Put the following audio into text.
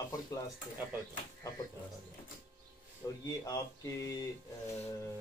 Upper class थे? Upper class. Upper class थे। और ये आपके।